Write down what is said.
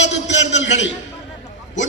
தேர்தல்களில்.